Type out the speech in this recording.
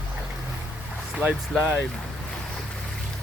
Slide, slide.